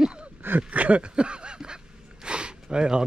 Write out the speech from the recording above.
Ja.